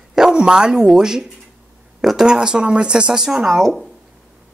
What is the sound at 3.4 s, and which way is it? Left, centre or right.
Speech, centre.